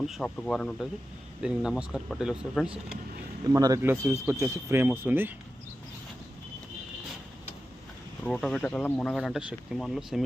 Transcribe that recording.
షాప్కి వారంటీ ఉంటుంది. దీనికి నమస్కార్ పట్టీలు వస్తాయి ఫ్రెండ్స్. ఇది మన రెగ్యులర్ సిరీస్కి వచ్చేసి ఫ్రేమ్ వస్తుంది. రోటోవేటర్ వల్ల మునగడ అంటే శక్తిమాన్లు సెమీ.